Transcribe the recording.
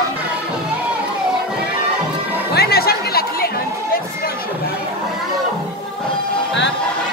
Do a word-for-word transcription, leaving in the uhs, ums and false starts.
Ouais, na jange la clé.